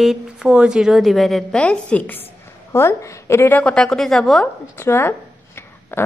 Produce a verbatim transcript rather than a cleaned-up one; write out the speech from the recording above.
Eight four zero divided by six হ'ল। এইটো এতিয়া কটাকটি যাব, চোৱা।